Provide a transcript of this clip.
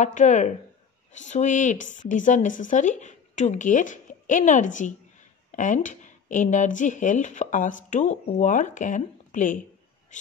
Water, sweets, these are necessary to get energy, and energy help us to work and play.